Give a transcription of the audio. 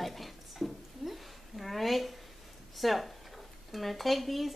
Pants. All right, so I'm going to take these.